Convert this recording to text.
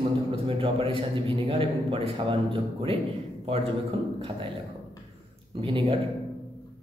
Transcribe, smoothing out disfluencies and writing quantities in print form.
মধ্যে প্রথমে ড্রপারের সাহায্যে ভিনেগার এবং পরে সাবান যোগ করে পর্যবেক্ষণ খাতায় লেখো। ভিনেগার।